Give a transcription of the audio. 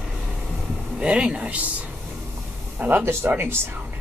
Very nice. I love the starting sound.